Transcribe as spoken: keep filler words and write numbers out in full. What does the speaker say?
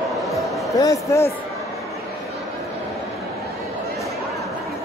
Face face.